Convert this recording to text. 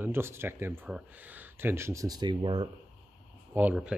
And just to check them for tension since they were all replaced.